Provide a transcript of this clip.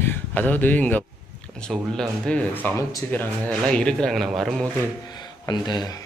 அதாவது இங்கே ஸோ உள்ளே வந்து சமைச்சிக்கிறாங்க, எல்லாம் இருக்கிறாங்க. நான் வரும்போது அந்த.